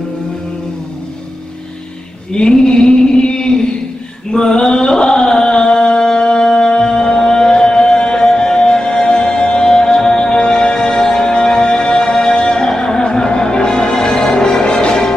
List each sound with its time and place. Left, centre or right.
2.3 s a sound: centre
8.3 s music: centre
8.5 s music: left